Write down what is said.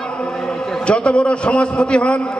যত বড় সমাজপতি হন।